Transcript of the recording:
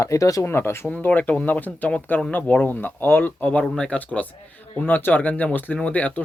আর এটা হচ্ছে ওন্নাটা, সুন্দর একটা ওন্না পাচ্ছেন, চমৎকার ওন্না, বড় ওন্না, অল ওভার ওন্নায় কাজ করা আছে। ওন্না হচ্ছে অর্গানজা মসলিনের মধ্যে, এত